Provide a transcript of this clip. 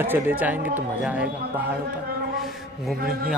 चले जाएंगे तो मज़ा आएगा पहाड़ों पर घूमने।